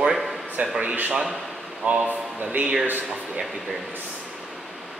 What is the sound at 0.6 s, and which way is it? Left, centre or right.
Speech, right.